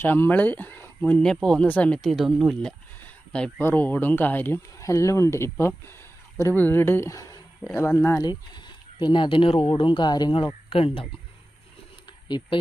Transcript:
പക്ഷെ നമ്മൾ മുന്നേ പോകുന്ന സമയത്ത് ഇതൊന്നുമില്ല. ഇപ്പോൾ റോഡും കാര്യം എല്ലാം ഉണ്ട്. ഇപ്പോൾ ഒരു വീട് വന്നാൽ പിന്നെ അതിന് റോഡും കാര്യങ്ങളൊക്കെ ഉണ്ടാവും. ഇപ്പോൾ.